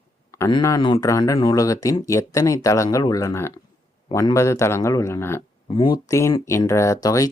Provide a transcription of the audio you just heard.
அண்ணா நூற்றாண்டு நூலகத்தின் எத்தனை தளங்கள் உள்ளன? 9 தளங்கள் உள்ளன. மூத்தேன் என்ற தொகை.